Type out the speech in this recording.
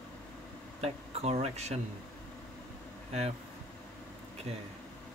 Text correction. F K.